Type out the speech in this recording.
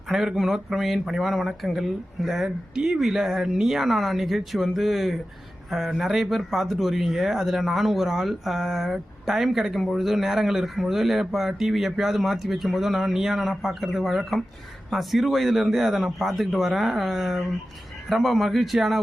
அனைவருக்கும் வினோத் பிரமையின் பணிவான வணக்கங்கள். இந்த டிவியில் நீயா நானா நிகழ்ச்சி வந்து நிறைய பேர் பார்த்துட்டு வருவீங்க. அதில் நானும் ஒரு ஆள். டைம் கிடைக்கும் பொழுது, நேரங்கள் இருக்கும் பொழுது, இல்லை இப்போ டிவி எப்பயாவது மாற்றி வைக்கும்போதோ நான் நீயா நானா பார்க்குறது வழக்கம். நான் சிறு வயதிலேருந்தே அதை நான் பார்த்துக்கிட்டு வரேன். ரொம்ப மகிழ்ச்சியான.